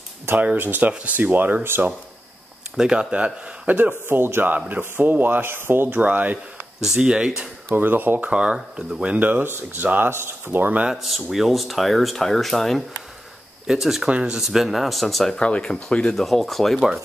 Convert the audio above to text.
Tires and stuff to see water, so they got that. I did a full job. I did a full wash, full dry Z8 over the whole car. Did the windows, exhaust, floor mats, wheels, tires, tire shine. It's as clean as it's been now since I probably completed the whole Claybar.